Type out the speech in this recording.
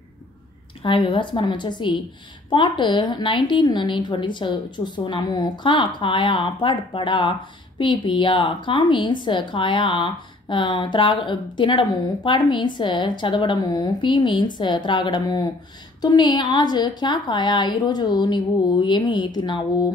Hi viewers, మనం వచ్చేసి part 19 అనేటువంటిది చూస్తున్నాము. ఖా ఖాయా, పడ్ పడా, పీ పియా. ఖా మీన్స్ ఖాయా తినడము, పడ్ మీన్స్ చదవడము, పీ మీన్స్ త్రాగడము. తుమ్నే ఆజ్ క్యా ఖాయా, ఈరోజు నీవు ఏమి తిన్నావు?